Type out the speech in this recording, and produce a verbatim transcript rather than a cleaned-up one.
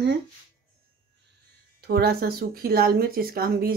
है। थोड़ा सा सूखी लाल मिर्च, इसका हम बीज।